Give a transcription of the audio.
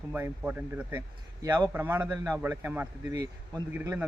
ತುಂಬ ಇಂಪಾರ್ಟೆಂಟ್ ಇರುತ್ತೆ. ಯಾವ ಪ್ರಮಾಣದಲ್ಲಿ ನಾವು ಬಳಕೆ ಮಾಡ್ತಿದ್ದೀವಿ, ಒಂದು ಗಿಡಗಳಿಗೆ.